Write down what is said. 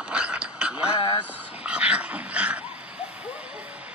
Yes.